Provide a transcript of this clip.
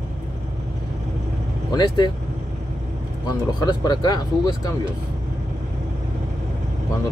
Con este, cuando lo jalas para acá, subes cambios. Cuando